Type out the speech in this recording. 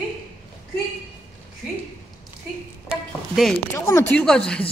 Quick, quick, quick, quick, 네, 조금만 뒤로 가줘야지.